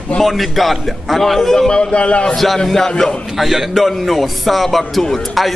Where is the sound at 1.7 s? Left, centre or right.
Left.